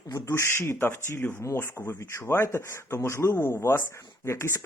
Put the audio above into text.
В душі та в тілі, в мозку ви відчуваєте, то, можливо, у вас якийсь.